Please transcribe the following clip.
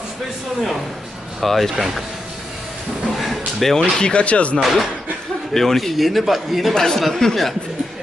65 sanıyorum. Hayır kanka. B12'yi kaç yazdın abi? B12. Yeni başlattım ya.